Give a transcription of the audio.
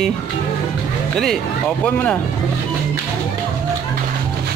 Dali, open mo na.